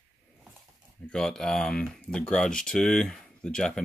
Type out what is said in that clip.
We got The Grudge 2, the Japanese.